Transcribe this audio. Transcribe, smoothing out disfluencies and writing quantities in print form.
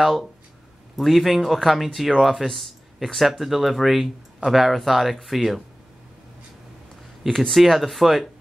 Leaving or coming to your office, accept the delivery of our orthotic for you. You can see how the foot